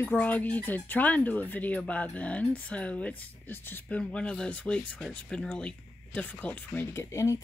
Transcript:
Groggy to try and do a video by then, so it's just been one of those weeks where it's been really difficult for me to get anything.